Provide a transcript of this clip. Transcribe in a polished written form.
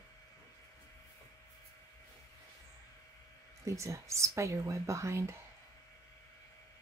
Leaves a spider web behind.